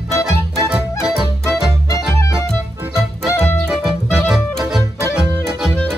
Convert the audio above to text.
(no speech)